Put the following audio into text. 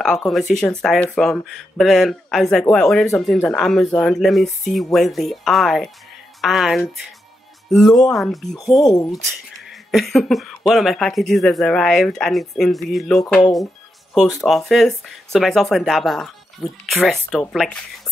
Our conversation started from, but then I was like, oh, I ordered some things on Amazon, let me see where they are. And lo and behold, one of my packages has arrived and it's in the local post office. So myself and Daaba, we dressed up, like